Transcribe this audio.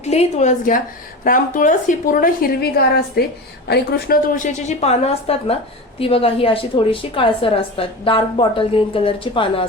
कुठलीही तुळस घ्या, रामतुळस ही पूर्ण हिरवीगार असते आणि कृष्ण तुळशीची जी पानं असतात ना, ती बघा ही अशी थोडीशी काळसर असतात, dark bottle green कलरची पानं.